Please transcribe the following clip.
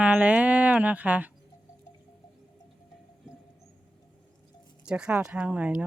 มาแล้วนะคะ จะเข้าทางไหนเนาะ